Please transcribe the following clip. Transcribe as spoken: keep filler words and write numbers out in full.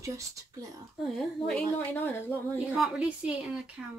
Just glitter. Oh yeah, nineteen ninety-nine, that's a lot of money. You can't really see it in the camera.